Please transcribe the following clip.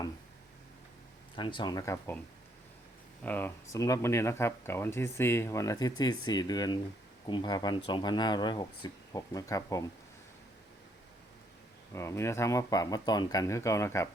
ทางช่องนะครับผม สำหรับวันนี้นะครับกับวันที่ 4 วันอาทิตย์ที่ 4 เดือนกุมภาพันธ์ 2566 นะครับผม มีแนวทางมาฝากมาตอนกันคือเก่านะครับ